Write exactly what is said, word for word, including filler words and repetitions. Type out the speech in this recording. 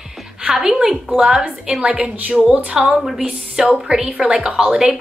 Having like gloves in like a jewel tone would be so pretty for like a holiday.